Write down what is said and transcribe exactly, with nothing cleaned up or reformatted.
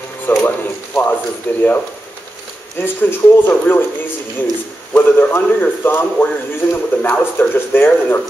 So let me pause this video. These controls are really easy to use. Whether they're under your thumb or you're using them with the mouse, they're just there and they're